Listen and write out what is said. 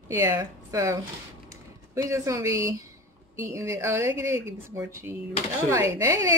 Yeah, so we just gonna be eating it. Oh, they did give me some more cheese. I'm like, dang,